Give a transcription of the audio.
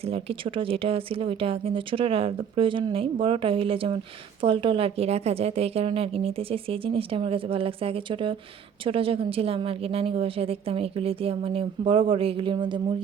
আর কি, ছোটো যেটা ছিল ওইটা কিন্তু ছোটোটা প্রয়োজন নেই, বড়টা হইলে যেমন ফল টল আর কি রাখা যায়, তো এই কারণে আর কি নিতে চাইছি। এই জিনিসটা আমার কাছে ভালো লাগছে। আগে ছোটো ছোটো যখন ছিলাম আর কি নানি বাসায় দেখতাম এগুলি দিয়ে মানে বড় বড় এগুলির মধ্যে মুরগি।